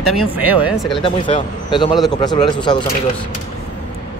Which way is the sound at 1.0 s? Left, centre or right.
Centre.